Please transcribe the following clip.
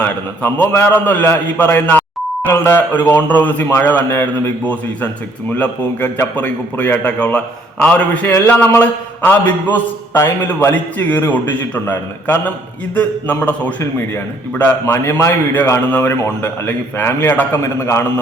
ആയിരുന്നു. സംഭവം വേറെ ഒന്നുമില്ല, ഈ പറയുന്ന ഒരു കോൺട്രവേഴ്സി മഴ തന്നെയായിരുന്നു big boss season 6. മുല്ലപ്പൂവും ചപ്പറിയും കുപ്പറിയായിട്ടൊക്കെ ഉള്ള ആ ഒരു വിഷയം എല്ലാം നമ്മൾ ആ ബിഗ് ബോസ് ടൈമിൽ വലിച്ചു കീറി ഒട്ടിച്ചിട്ടുണ്ടായിരുന്നു. കാരണം ഇത് നമ്മുടെ സോഷ്യൽ മീഡിയ ആണ്. ഇവിടെ മാന്യമായ വീഡിയോ കാണുന്നവരും ഉണ്ട്, അല്ലെങ്കിൽ ഫാമിലി അടക്കം ഇരുന്ന് കാണുന്ന.